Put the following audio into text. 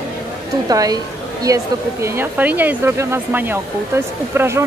Tutaj jest do kupienia. Farinha jest zrobiona z manioku. To jest uprażony